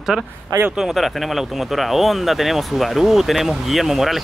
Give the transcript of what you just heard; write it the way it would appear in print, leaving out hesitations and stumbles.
Hay automotoras, tenemos la automotora Honda, tenemos Subaru, tenemos Guillermo Morales.